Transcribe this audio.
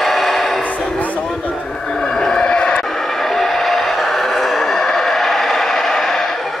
Send Sonda to Freeland.